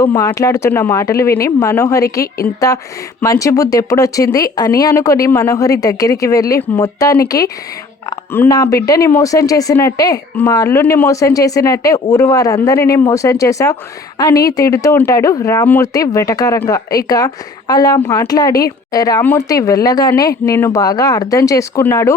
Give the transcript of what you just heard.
మాట్లాడుతున్న మాటలు విని మనోహరికి ఇంత మంచి బుద్ధి ఎప్పుడొచ్చింది అని అనుకొని మనోహరి దగ్గరికి వెళ్ళి మొత్తానికి నా బిడ్డని మోసం చేసినట్టే మా అల్లుడిని మోసం చేసినట్టే ఊరు వారందరినీ మోసం చేశావు అని తిడుతూ ఉంటాడు రామ్మూర్తి వెటకారంగా. ఇక అలా మాట్లాడి రామ్మూర్తి వెళ్ళగానే నిన్ను బాగా అర్థం చేసుకున్నాడు.